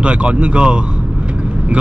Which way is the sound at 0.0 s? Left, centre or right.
Right.